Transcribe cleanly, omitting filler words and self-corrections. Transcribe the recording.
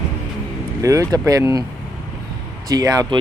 หรือจะเป็น GL ตัว